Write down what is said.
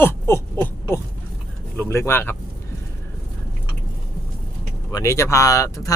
โอ้โอ้โอ้ หลุมลึกมากครับ วันนี้จะพาทุกท่าน